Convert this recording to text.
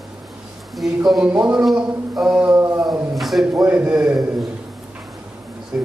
Y con un módulo se puede.